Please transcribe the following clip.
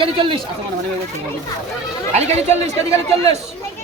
KG 40 আছে, মানে খালি কেজি 40, কেজি খালি 40।